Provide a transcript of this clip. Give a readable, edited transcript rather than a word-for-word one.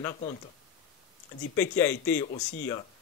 Compte du peu qui a été aussi.